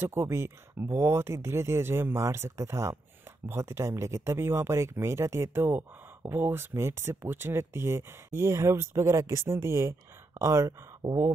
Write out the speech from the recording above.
को भी बहुत ही धीरे धीरे जो है मार सकता था, बहुत ही टाइम लेके। तभी वहाँ पर एक मेड आती है, तो वो उस मेड से पूछने लगती है ये हर्ब्स वगैरह किसने दिए, और वो।